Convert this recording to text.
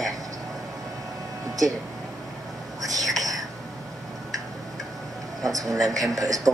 Left. He didn't. What do you care? Once one of them came and put his